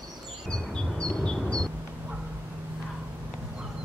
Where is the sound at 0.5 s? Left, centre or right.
Centre.